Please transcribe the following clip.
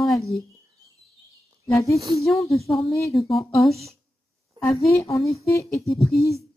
L'Allier. La décision de former le camp Hoche avait en effet été prise.